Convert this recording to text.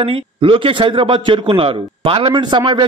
లోకేష్ హైదరాబాద్ చేరుకున్నారు. పార్లమెంట్ సమావేశాలు.